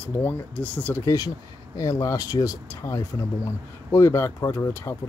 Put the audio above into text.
Long Distance Dedication and last year's tie for number one. We'll be back part of our top.